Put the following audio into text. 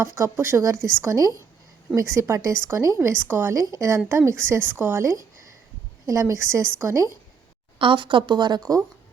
Half cup sugar తీసుకొని mixie పట్టేసుకొని వేసుకోవాలి. ఇదంతా మిక్స్ చేసుకోవాలి. ఇలా మిక్స్ చేసుకొని హాఫ్ కప్పు వరకు.